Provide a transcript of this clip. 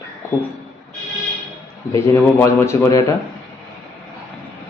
খুব ভেজে নেবো মচমচে করে এটা।